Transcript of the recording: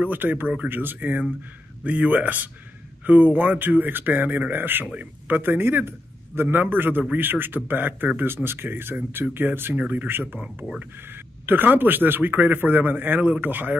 Real estate brokerages in the U.S. who wanted to expand internationally, but they needed the numbers of the research to back their business case and to get senior leadership on board. To accomplish this, we created for them an analytical hierarchy.